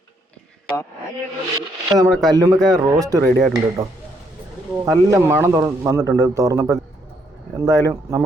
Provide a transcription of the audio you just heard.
നമ്മുടെ കല്ലുമ്മക്കായ roast ready ആയിട്ടുണ്ട് കേട്ടോ. നല്ല മണം വന്നിട്ടുണ്ട് തുറന്നപ്പോൾ. എന്തായാലും.